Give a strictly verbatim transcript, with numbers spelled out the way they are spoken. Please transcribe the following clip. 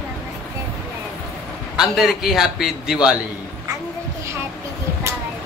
అందరికీ హ్యాపీ దివాళీ. అందరికీ హ్యాపీ దీపావళి.